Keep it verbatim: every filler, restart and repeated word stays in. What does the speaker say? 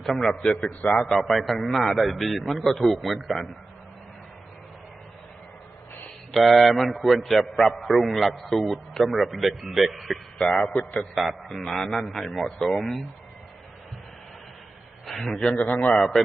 สำหรับจะศึกษาต่อไปข้างหน้าได้ดีมันก็ถูกเหมือนกัน แต่มันควรจะปรับปรุงหลักสูตรสำหรับเด็กๆศึกษาพุทธศาสนานั่นให้เหมาะสม จนกระทั่งว่าเป็น